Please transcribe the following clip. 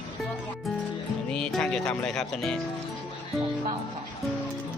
อันนี้ช่างจะทำอะไรครับตอนนี้ เป้าค่ะ